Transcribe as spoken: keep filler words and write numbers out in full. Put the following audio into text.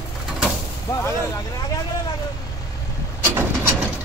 आगे आगे आगे आगे।